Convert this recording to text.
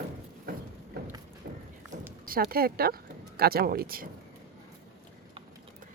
সাথে একটা কাঁচামরিচ।